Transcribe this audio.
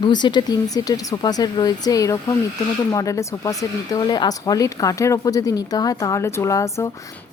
2 সিটে 3 সিটের sofa set রয়েছে। এরকম নিত্য নতুন মডেলের সোফা সেট নিতে হলে আর সলিড কাঠের ওপর যদি নিতে হয় তাহলে চলে আসো।